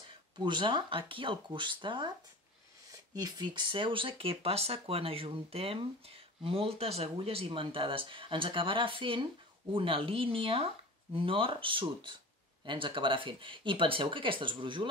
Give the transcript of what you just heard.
Posar aquí al costat i fixeu-vos què passa quan ajuntem moltes agulles imantades. Ens acabarà fent una línia nord-sud. Ens acabarà fent. I penseu que aquestes brúixoles